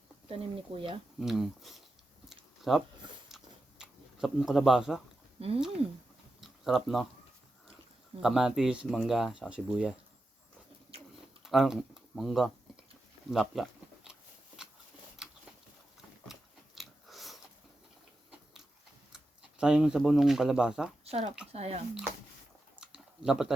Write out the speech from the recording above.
Tanim ni Kuya. Sarap. Sarap ng kalabasa. Sarap, no? Kamatis, mangga, saka sibuyas. Ah, mangga. Lapya. Sayang ang sabaw ng kalabasa. Sarap, sayang. Dapat.